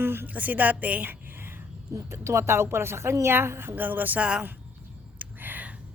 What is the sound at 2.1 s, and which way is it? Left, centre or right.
A woman's voice, right.